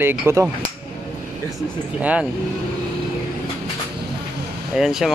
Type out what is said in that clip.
Leeg ko to. Ayan. Ayan siya.